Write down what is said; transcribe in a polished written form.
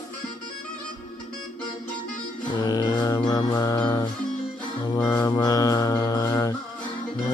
Mama, mama.